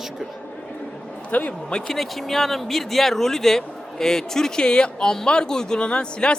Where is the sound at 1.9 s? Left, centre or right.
Centre.